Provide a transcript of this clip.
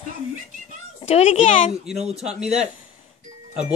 Do it again. You know who taught me that?